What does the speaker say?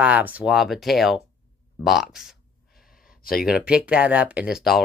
Suavitel box. So you're going to pick that up in this dollar.